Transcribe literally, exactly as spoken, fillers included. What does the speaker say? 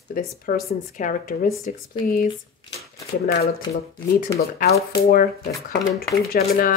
For this person's characteristics, please. Gemini look to look need to look out for that's coming to Gemini.